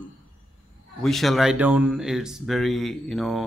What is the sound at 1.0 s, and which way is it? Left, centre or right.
Speech, centre.